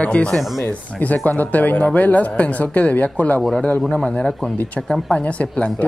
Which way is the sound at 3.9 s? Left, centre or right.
Left.